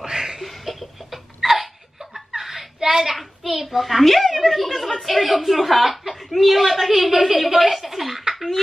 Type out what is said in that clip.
Teraz ty pokaż. Nie, nie będę pokazywać swojego brzucha. Nie ma takiej możliwości.